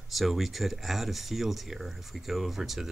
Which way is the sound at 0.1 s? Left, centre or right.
Centre.